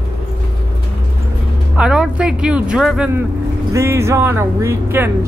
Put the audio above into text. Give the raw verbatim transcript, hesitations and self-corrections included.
I don't think you've driven these on a weekend.